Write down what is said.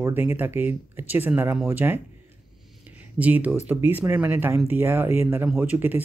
छोड़ देंगे ताकि अच्छे से नरम हो जाएं। जी दोस्तों, 20 मिनट मैंने टाइम दिया है और ये नरम हो चुके थे।